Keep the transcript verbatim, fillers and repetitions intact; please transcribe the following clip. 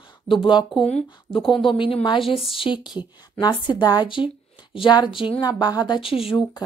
do bloco um do condomínio Majestic, na cidade Jardim, na Barra da Tijuca.